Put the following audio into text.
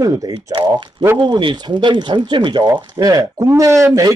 돼 있죠. 이 부분이 상당히 장점이죠. 예, 국내.